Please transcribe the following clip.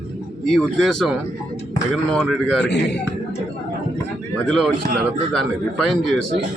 ఈ ఉద్దేశం జగన్మోహన్ రెడ్డి గారికి మదిలో వచ్చిన తర్వాత దాన్ని రిఫైన్ చేసి.